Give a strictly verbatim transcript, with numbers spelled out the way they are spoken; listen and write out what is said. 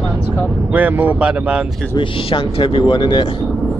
We're more Baddermans because we shanked everyone, innit?